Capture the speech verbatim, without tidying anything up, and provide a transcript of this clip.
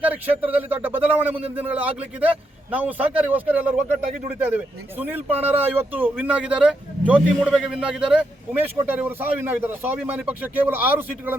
ಸಹಕಾರಿ ಕ್ಷೇತ್ರದಲ್ಲಿ ದೊಡ್ಡ ಬದಲಾವಣೆ ಮುಂದಿನ ದಿನಗಳಲ್ಲಿ ಆಗ್ಲಿಕ್ಕಿದೆ. ನಾವು ಸಹಕಾರಿಗೋಸ್ಕರ ಎಲ್ಲರೂ ಒಗ್ಗಟ್ಟಾಗಿ ದುಡಿತಾ ಇದ್ದೇವೆ. ಸುನೀಲ್ ಪಾಣಾರ ಇವತ್ತು ವಿನ್ ಆಗಿದ್ದಾರೆ, ಜ್ಯೋತಿ ಮೂಡಬೆಗೆ ವಿನ್ ಆಗಿದ್ದಾರೆ, ಉಮೇಶ್ ಕೊಟ್ಟಾರಿ ಅವರು ಸಹ ವಿನ್ ಆಗಿದ್ದಾರೆ. ಸ್ವಾಭಿಮಾನಿ ಪಕ್ಷ ಕೇವಲ ಆರು ಸೀಟ್ಗಳನ್ನು.